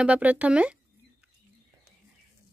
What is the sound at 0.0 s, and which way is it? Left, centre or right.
Speech, right.